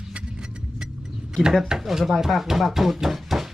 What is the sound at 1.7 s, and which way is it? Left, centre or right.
Speech, centre.